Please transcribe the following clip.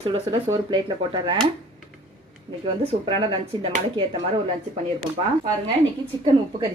சுட சுட சோறு பிளேட்டில் போட்டுறேன். இன்னைக்கு வந்து சூப்பரான லஞ்ச், இந்த மழைக்கு ஏற்ற மாதிரி ஒரு லஞ்ச் பண்ணியிருக்கோம்ப்பா. பாருங்க, இன்னைக்கு சிக்கன் உப்பு கறி.